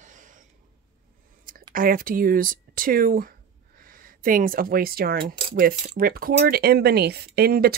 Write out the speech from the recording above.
I have to use 2 things of waste yarn with ripcord in between.